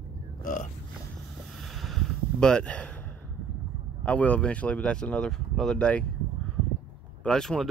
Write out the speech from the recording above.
But I will eventually, but that's another day. But I just want to